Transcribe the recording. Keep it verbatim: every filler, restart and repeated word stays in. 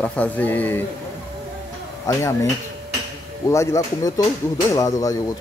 Pra fazer alinhamento. O lado de lá comeu todos os dois lados lá de outro.